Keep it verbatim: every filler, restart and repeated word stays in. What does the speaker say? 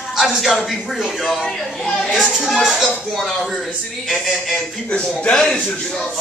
I just gotta be real, y'all. It's too much stuff going out here, and, and, and people It's going crazy, dangerous. You know what I'm